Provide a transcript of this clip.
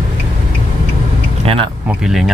Enak mobilnya.